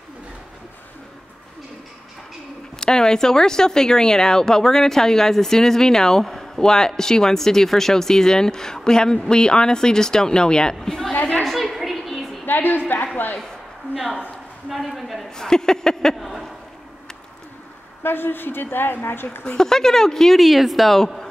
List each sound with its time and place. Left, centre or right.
2.8 s speech: centre
11.4 s a sound: centre
12.4 s a woman's voice: left
14.7 s a woman's voice: centre
15.3 s speech: centre
16.2 s speech: centre
18.0 s a woman's voice: left
19.4 s speech: centre